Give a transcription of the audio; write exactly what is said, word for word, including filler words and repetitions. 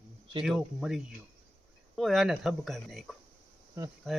સીધો. જીવ મરી ગયો તો આને થબકાવી નાખ્યો. હમ.